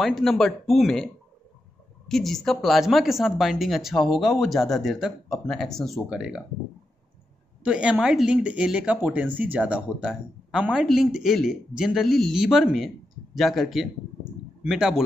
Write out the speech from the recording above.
Point number 2 में कि जिसका प्लाज्मा के साथ बाइंडिंग अच्छा होगा वो ज़्यादा देर तक अपना एक्शन शो करेगा। तो amide linked LA का पोटेंसी ज़्यादा होता है। Amide linked LA generally liver में जाकर के मेटाबोलाइज।